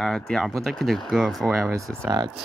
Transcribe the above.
Yeah, I would like to go 4 hours of that.